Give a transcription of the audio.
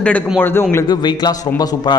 எடுக்கும்பொழுது உங்களுக்கு weight loss ரொம்ப சூப்பராக.